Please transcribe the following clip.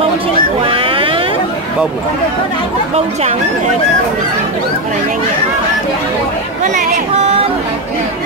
Bông xinh quá. Bông. Bông trắng này. Con này nhanh nhẹn. Con này đẹp hơn.